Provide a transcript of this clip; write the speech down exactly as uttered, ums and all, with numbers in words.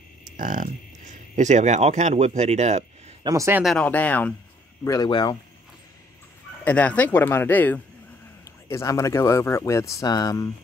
Um, you see, I've got all kind of wood puttied up. I'm gonna sand that all down really well. And then I think what I'm gonna do is I'm gonna go over it with some.